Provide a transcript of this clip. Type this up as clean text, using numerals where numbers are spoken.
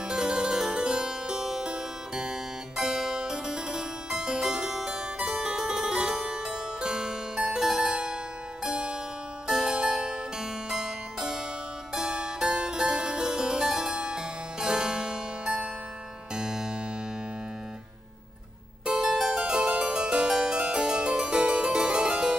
(no speech)